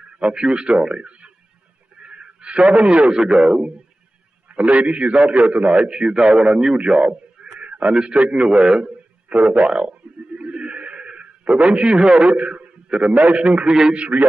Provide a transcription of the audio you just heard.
A few stories. 7 years ago, a lady, she's not here tonight, she's now on a new job and is taken away for a while. But when she heard it, that imagining creates reality,